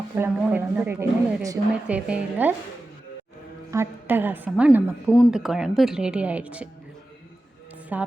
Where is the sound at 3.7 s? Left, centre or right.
Centre.